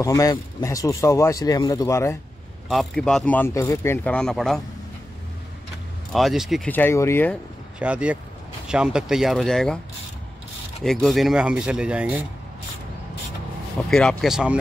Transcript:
हमें महसूस सा हुआ, इसलिए हमने दोबारा आपकी बात मानते हुए पेंट कराना पड़ा। आज इसकी खिंचाई हो रही है, शायद ये शाम तक तैयार हो जाएगा। 1-2 दिन में हम इसे ले जाएंगे और फिर आपके सामने।